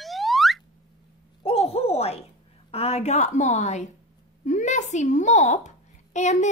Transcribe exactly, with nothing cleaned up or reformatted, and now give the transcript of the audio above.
Ahoy! I got my messy mop and